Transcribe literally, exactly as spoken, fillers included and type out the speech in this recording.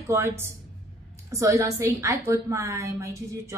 Got so as I was saying, I got my my teaching job.